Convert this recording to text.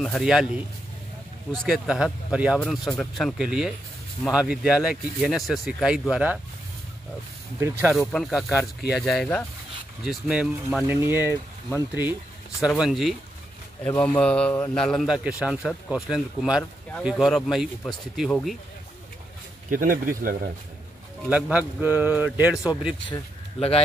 हरियाली, उसके तहत पर्यावरण संरक्षण के लिए महाविद्यालय की NSS इकाई द्वारा वृक्षारोपण का कार्य किया जाएगा, जिसमें माननीय मंत्री श्रवण जी एवं नालंदा के सांसद कौशलेंद्र कुमार की गौरवमयी उपस्थिति होगी। कितने वृक्ष लग रहे हैं? लगभग 150 वृक्ष लगाए।